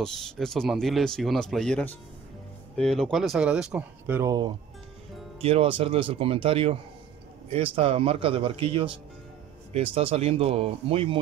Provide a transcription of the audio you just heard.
Estos mandiles y unas playeras, lo cual les agradezco, pero quiero hacerles el comentario. Esta marca de barquillos está saliendo muy, muy